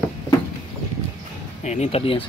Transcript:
Nah, ini tadi yang